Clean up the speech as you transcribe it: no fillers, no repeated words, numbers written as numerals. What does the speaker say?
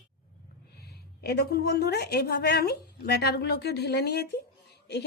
এই দেখুন বন্ধুরা, এইভাবে আমি ব্যাটারগুলোকে ঢেলে নিয়েছি।